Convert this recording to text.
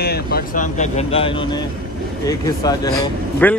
पाकिस्तान का झंडा इन्होंने एक हिस्सा जो है।